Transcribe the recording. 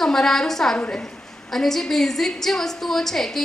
તમારા હારું સારું રહે. અને જે બેઝિક જે વસ્તુઓ છે કે.